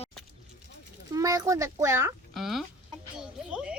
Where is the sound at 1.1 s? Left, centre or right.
Centre.